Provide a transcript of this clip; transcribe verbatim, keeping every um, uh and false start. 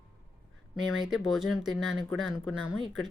మేమైతే భోజనం తినడానికి కూడా అనుకున్నాము. ఇక్కడ.